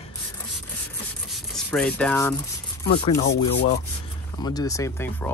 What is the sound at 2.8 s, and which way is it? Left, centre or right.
Speech, centre.